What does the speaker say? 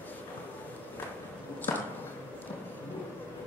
(no speech)